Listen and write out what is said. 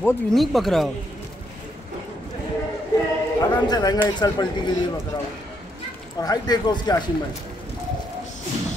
बहुत यूनिक बकरा हो। आराम से रहेगा एक साल पलटी के लिए बकरा हो। और हाइट देखो उसकी आशिम भाई।